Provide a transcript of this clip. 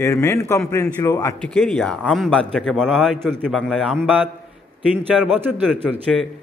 এর main complain ছিল urticaria, আমবাত যাকে বলা হয় চলতি বাংলায় আমবাত। 3-4 বছর ধরে চলছে।